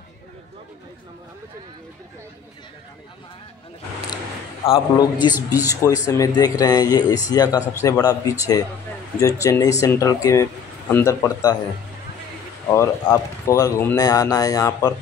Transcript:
आप लोग जिस बीच को इस समय देख रहे हैं, ये एशिया का सबसे बड़ा बीच है जो चेन्नई सेंट्रल के अंदर पड़ता है। और आपको अगर घूमने आना है यहाँ पर।